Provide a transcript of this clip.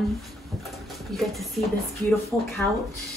You get to see this beautiful couch.